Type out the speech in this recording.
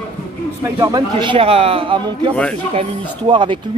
Spider-Man qui est cher à mon cœur parce que j'ai quand même une histoire avec lui.